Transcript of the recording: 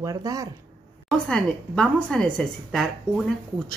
Guardar. Vamos a necesitar una cuchara.